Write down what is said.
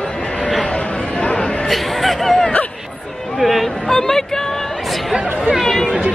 Oh my gosh!